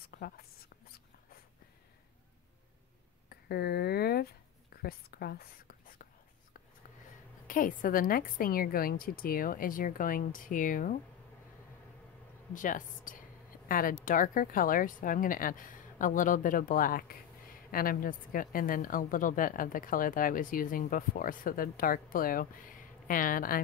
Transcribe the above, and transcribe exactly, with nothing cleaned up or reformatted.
Cross, crisscross, curve, crisscross, crisscross, crisscross. Okay, so the next thing you're going to do is you're going to just add a darker color. So I'm gonna add a little bit of black, and I'm just go and then a little bit of the color that I was using before, so the dark blue, and I'm